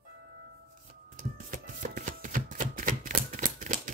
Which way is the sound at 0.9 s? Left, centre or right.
Right.